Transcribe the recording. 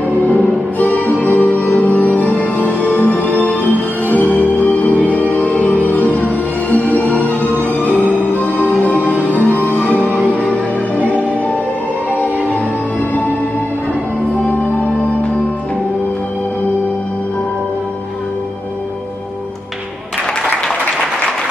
(no speech)